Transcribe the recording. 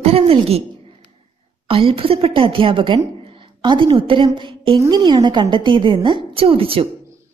ഉത്തരം നൽകി. അത്ഭുതപ്പെട്ട അധ്യാപകൻ അതിനുത്തരം എങ്ങനെയാണ് കണ്ടെത്തിയതെന്ന് ചോദിച്ചു.